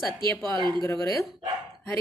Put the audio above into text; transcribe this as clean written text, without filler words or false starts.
சத்யபால்ங்கிறவர்.